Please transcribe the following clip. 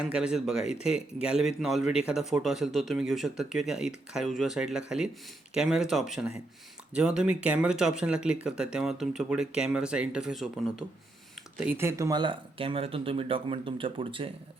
करायचे आहेत बघा, इथे गॅलरीतनं ऑलरेडी एखादा फोटो असेल तो तुम्ही घेऊ शकता किंवा इथे खाली उजव्या साईडला खाली कॅमेऱ्याचा ऑप्शन आहे. जेव्हा तुम्ही कॅमेऱ्याच्या ऑप्शनला क्लिक करता तेव्हा तुमच्या पुढे कॅमेऱ्याचा इंटरफेस ओपन होतो. तर इथे तुम्हाला कॅमेऱ्यातून तुम्ही डॉक्युमेंट तुमच्या पुढचे.